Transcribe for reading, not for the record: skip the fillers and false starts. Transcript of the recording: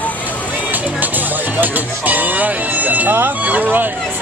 You were right. Huh? You were right.